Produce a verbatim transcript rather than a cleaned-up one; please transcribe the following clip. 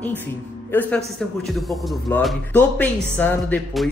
Enfim, eu espero que vocês tenham curtido um pouco do vlog. Tô pensando depois.